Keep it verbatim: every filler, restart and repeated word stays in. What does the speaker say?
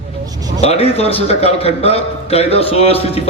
अडीच वर्षाच्या कालखंडात कायदा सुव्यवस्थेची.